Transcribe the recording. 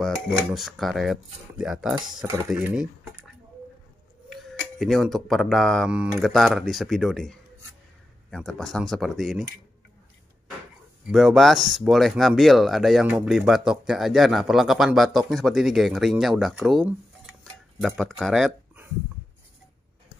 Bonus karet di atas seperti ini. Ini untuk peredam getar di speedo nih, yang terpasang seperti ini. Bebas boleh ngambil, ada yang mau beli batoknya aja. Nah, perlengkapan batoknya seperti ini, geng. Ringnya udah chrome, dapat karet.